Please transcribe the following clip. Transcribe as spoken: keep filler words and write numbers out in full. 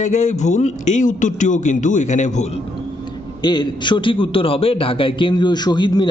জায়গায় ভুল, এই উত্তরটিও কিন্তু এখানে ভুল। এর সঠিক উত্তর হবে ঢাকায় কেন্দ্রীয় শহীদ মিনার।